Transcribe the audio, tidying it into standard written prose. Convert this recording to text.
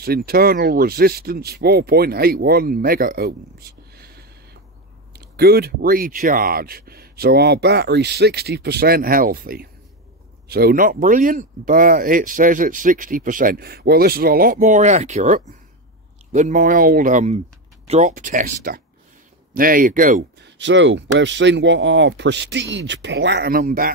Internal resistance 4.81 megaohms. Good recharge. So our battery's 60% healthy. So not brilliant, but it says it's 60%. Well, this is a lot more accurate than my old drop tester. There you go. So we've seen what our Prestige Platinum battery.